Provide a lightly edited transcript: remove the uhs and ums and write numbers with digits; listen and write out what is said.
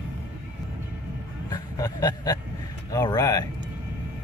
All right.